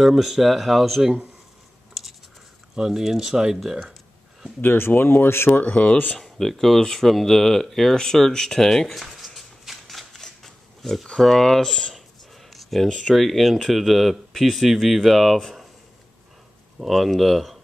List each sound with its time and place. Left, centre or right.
0.0 s speech: centre
2.7 s speech: centre
4.6 s speech: left
5.6 s speech: left
6.1 s speech: centre
8.8 s shuffling cards: centre
11.1 s speech: centre
12.4 s a sound: centre
13.1 s speech: centre
16.8 s speech: centre